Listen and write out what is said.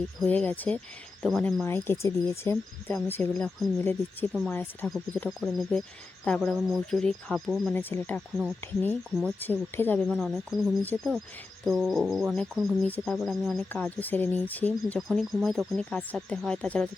হয়ে গেছে। তো মানে মাই কেচে দিয়েছে, তো আমি সেগুলো এখন মেলে দিচ্ছি। তো মা এসে ঠাকুর পুজোটা করে নেবে, তারপর আবার মুড়ি খাবো। মানে ছেলেটা এখনও ওঠেনি, ঘুমোচ্ছে, উঠে যাবে, মানে অনেকক্ষণ ঘুমিয়েছে তো তো অনেকক্ষণ ঘুমিয়েছে। তারপর আমি অনেক কাজও সেরে নিয়েছি। যখনই ঘুমাই তখনই কাজ সারতে হয়, তাছাড়া।